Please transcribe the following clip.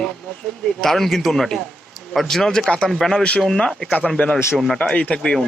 দারুণ কিন্তু ওড়নাটি, অরিজিনাল যে কাতান বেনারসি ওড়না, এই কাতান বেনারসি ওড়নাটা এই থাকবে এই।